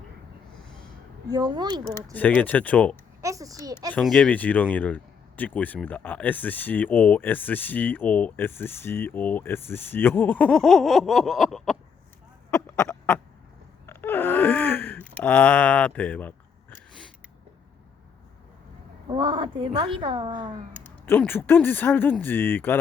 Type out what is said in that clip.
영어인 것 같은데. 세계 최초 S C S. 청개비 지렁이를 찍고 있습니다. 아, S C O S C O S C O S C O. 아, 대박. 와, 대박이다. 좀 죽던지 살던지 깔아.